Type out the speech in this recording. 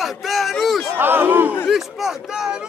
Espartanos! Espartanos!